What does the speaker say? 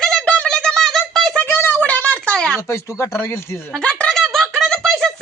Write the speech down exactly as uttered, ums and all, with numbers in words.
डोंबल्याचा माझाच पैसा घेऊन उड्या मारताय. तुझा पैसे तू गटारा गेली तिचं. गटर काय बोकडाचे पैसे.